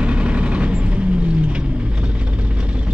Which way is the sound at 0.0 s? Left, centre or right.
Right.